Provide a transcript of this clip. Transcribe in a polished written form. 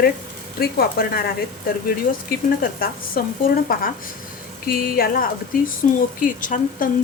Trick वापरणार आहेत. तर व्हिडिओ स्किप न करता संपूर्ण पहा की याला अगदी स्मोकी छान.